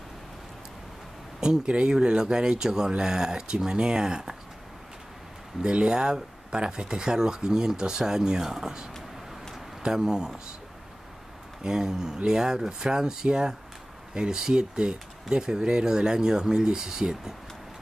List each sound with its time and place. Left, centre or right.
1.7 s speech: right
5.6 s speech: right
9.8 s speech: centre
11.6 s speech: centre